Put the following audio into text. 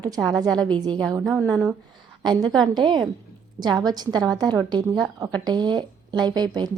చాలా చాలా బిజీగా కూడా ఉన్నాను. ఎందుకంటే జాబ్ వచ్చిన తర్వాత రొటీన్గా ఒకటే లైఫ్ అయిపోయింది.